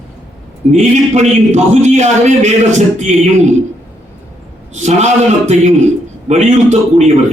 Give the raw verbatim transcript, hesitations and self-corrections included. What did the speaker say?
நீதிப்பணியின் பகுதியாகவே வேத சக்தியையும் சனாதனத்தையும் வலியுறுத்தக்கூடியவர்கள்.